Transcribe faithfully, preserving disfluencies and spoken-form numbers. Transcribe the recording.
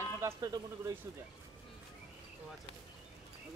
এখন রাস্তাটা মনে করো এই সোজা। ও আচ্ছা।